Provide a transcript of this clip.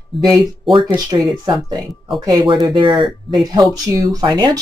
They've orchestrated something, okay? Whether they've helped you financially.